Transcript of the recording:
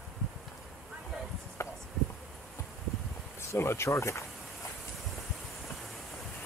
It's still not charging.